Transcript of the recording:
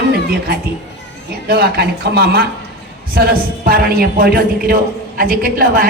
નથી દેખાતી. દવાખાને ખમામાં સરસ પારણીએ પડ્યો દીકરો. આજે કેટલા વાહ.